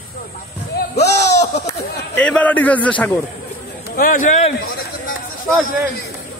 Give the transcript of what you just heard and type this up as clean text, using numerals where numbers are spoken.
এবার ডিফেন্সে সাগর।